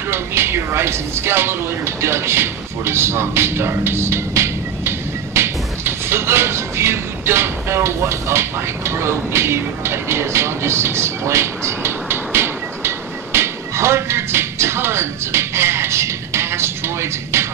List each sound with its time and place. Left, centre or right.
0.1 s speech: right